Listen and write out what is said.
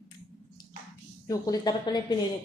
Chocolate dapat pala yung pinili.